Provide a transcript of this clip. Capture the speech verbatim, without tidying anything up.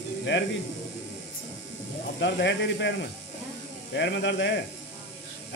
पैर की अब दर्द है तेरी पैर में? पैर में दर्द है?